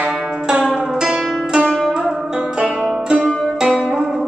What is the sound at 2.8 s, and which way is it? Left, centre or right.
Music, centre.